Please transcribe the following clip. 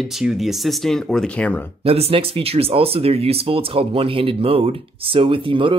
To the assistant or the camera. Now this next feature is also very useful. It's called one-handed mode. So with the Moto